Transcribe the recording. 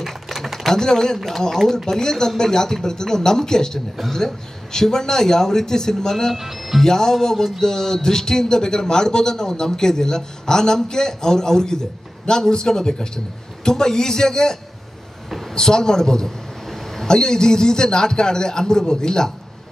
ಅಂದರೆ ಅವಾಗ ಅವ್ರು ಬರೆಯೋದು ನನ್ನ ಮೇಲೆ ಯಾತಕ್ಕೆ ಬರುತ್ತೆ ಅಂದ್ರೆ ಒಂದು ನಂಬಿಕೆ ಅಷ್ಟೇ. ಅಂದರೆ ಶಿವಣ್ಣ ಯಾವ ರೀತಿ ಸಿನಿಮಾನ ಯಾವ ಒಂದು ದೃಷ್ಟಿಯಿಂದ ಬೇಕಾದ್ರೆ ಮಾಡ್ಬೋದು ಅನ್ನೋ ಒಂದು ನಂಬಿಕೆ ಇದೆಯಲ್ಲ, ಆ ನಂಬಿಕೆ ಅವ್ರಿಗಿದೆ. ನಾನು ಉಳಿಸ್ಕೊಂಡು ಹೋಗ್ಬೇಕಷ್ಟೇ. ತುಂಬ ಈಸಿಯಾಗೆ ಸಾಲ್ವ್ ಮಾಡ್ಬೋದು. ಅಯ್ಯೋ ಇದು ಇದು ಇದೆ ನಾಟಕ ಆಡಿದೆ ಅಂದ್ಬಿಡ್ಬೋದು. ಇಲ್ಲ.